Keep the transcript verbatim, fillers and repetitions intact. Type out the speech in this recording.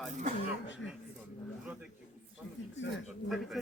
Buradaki usta mı?